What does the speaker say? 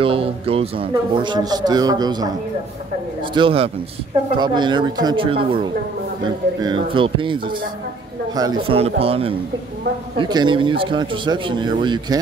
Goes on. Abortion still goes on. Still happens. Probably in every country of the world. In the Philippines, it's highly frowned upon, and you can't even use contraception here. Well, you can.